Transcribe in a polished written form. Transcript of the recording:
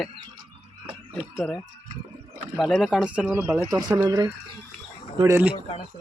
ಎತ್ತಾರೆ. ಬಲೆನೇ ಕಾಣಿಸ್ತಿಲ್ವಲ್ಲ, ಬಲೆ ತೋರ್ಸೋಣ ಅಂದರೆ ನೋಡಿ ಅಲ್ಲಿ.